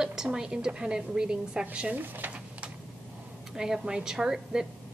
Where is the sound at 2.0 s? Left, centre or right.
Right.